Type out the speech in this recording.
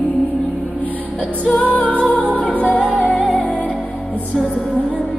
Don't be mad, it's just a brand